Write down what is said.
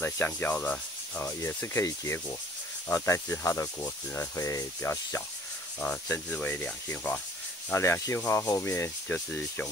的香蕉呢，也是可以结果，但是它的果实呢会比较小，甚至为两性花。那两性花后面就是雄。